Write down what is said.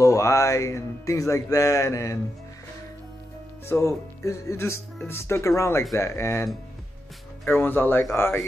and things like that. And so it stuck around like that. And everyone's all like, oh,